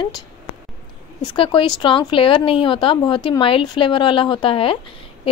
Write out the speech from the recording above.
इसका कोई strong flavour नहीं होता, बहुत ही माइल्ड फ्लेवर वाला होता है।